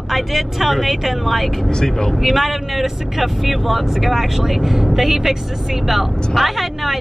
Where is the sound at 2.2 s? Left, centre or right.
Centre.